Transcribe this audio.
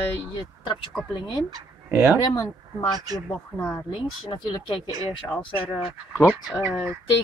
Je trapt je koppeling in. Ja. Remmend maak je bocht naar links. Natuurlijk kijk je eerst als er Klopt.